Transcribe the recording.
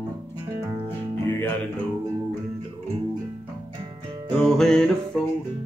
You gotta know when to hold 'em, know when to fold 'em.